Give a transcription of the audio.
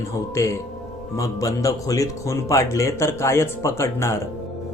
नव्हते. मग बंद खोलीत खून पाडले तर कायच पकडणार?